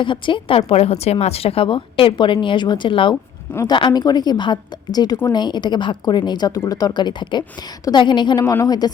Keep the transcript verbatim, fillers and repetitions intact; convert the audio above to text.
খাচ্ছি, তারপরে হচ্ছে মাছটা খাবো, এরপরে নিয়ে আসবো হচ্ছে লাউ। তো আমি করে কি ভাত যেটুকু নেই এটাকে ভাগ করে নেই যতগুলো তরকারি থাকে। তো দেখেন এখানে মনে হইতেছে।